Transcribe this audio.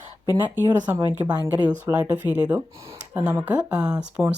പിന്നെ ഈ ഒരു സംഭവം എനിക്ക് ഭയങ്കര യൂസ്ഫുള്ളായിട്ട് ഫീൽ ചെയ്തു. നമുക്ക് സ്പൂൺസ്.